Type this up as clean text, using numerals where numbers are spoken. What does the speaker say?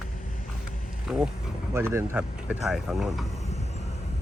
โอ้ว่าจะเดินถัดไปถ่ายฝั่งโน้น